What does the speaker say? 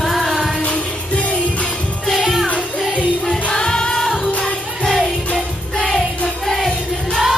Baby, baby, baby, oh, baby, baby, baby, love.